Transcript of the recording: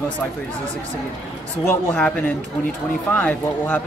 Most likely to succeed. So what will happen in 2025? What will happen?